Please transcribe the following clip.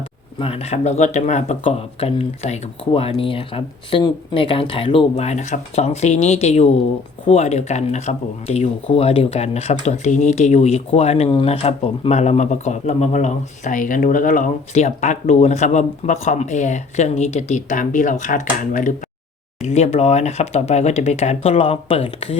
มานะครับเราก็จะมาประกอบกันใส่กับขั้วนี้นะครับ ซึ่งในการถ่ายรูปไว้นะครับสองสีนี้จะอยู่ขั้วเดียวกันนะครับ ผมจะอยู่ขั้วเดียวกันนะครับ ส่วนสีนี้จะอยู่อีกขั้วหนึ่งนะครับ ผมมาเรามาประกอบเรามาลองใส่กันดูแล้วก็ลองเสียบปลั๊กดูนะครับ ว่าคอมแอร์เครื่องนี้จะติดตามที่เราคาดการไว้หรือเปล่า เรียบร้อยนะครับ ต่อไปก็จะเป็นการทดลองเปิดเครื่อง